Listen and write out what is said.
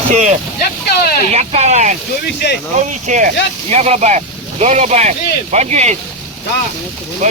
51, 2400, 2400, 1 रुपये, 2 रुपये, 25.